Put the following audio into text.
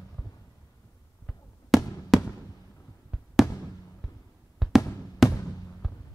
(no speech)